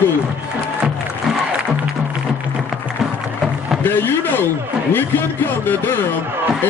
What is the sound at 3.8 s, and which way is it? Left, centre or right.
Speech, left.